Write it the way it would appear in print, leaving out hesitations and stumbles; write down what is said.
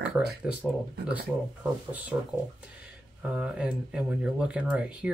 Correct. This little purple circle. And when you're looking right here,